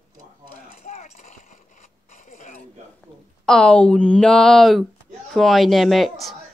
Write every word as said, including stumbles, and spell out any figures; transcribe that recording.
Oh no, cried Emmett.